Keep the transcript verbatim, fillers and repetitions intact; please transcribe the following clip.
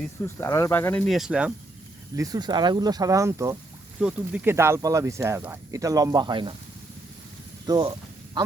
লিচুর চারার বাগানে নিয়ে আসলাম। লিচুর চারাগুলো সাধারণত চতুর্দিকে ডালপালা বিছায়া যায়, এটা লম্বা হয় না। তো।